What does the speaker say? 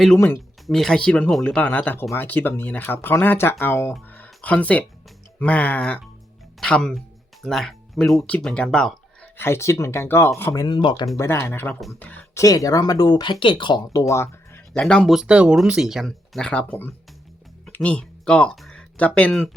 ไม่รู้เหมือนมีใครคิดเหมือนผมหรือเปล่านะ แต่ผมคิดแบบนี้นะครับ เขาน่าจะเอาคอนเซปต์มา ทำ นะ ไม่รู้คิดเหมือนกันเปล่า ใครคิดเหมือนกันก็คอมเมนต์บอกกันไว้ได้นะครับผม โอเค เดี๋ยวเรามาดูแพ็กเกจของตัว Random Booster Volume 4 กันนะครับผม นี่ก็จะเป็น